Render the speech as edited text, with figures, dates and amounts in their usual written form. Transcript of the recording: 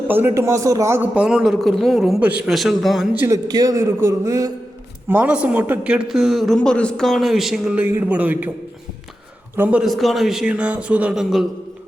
18 மாதம் ராகு 11 இருக்கிறதும் ரொம்ப ஸ்பெஷல் தான். 5ல் கேது இருக்கிறது மனசு மட்டும் கெடுத்து ரொம்ப ரிஸ்க்கான விஷயங்களில் ஈடுபட வைக்கும். ரொம்ப ரிஸ்க்கான விஷயம்னா சூதாட்டங்கள்.